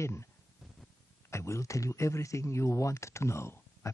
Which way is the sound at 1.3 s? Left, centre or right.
Left.